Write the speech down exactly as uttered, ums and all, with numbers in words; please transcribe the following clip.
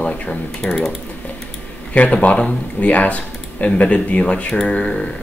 Lecture material. Here at the bottom, we ask embedded the lecture.